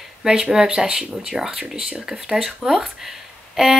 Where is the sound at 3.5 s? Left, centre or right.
Centre.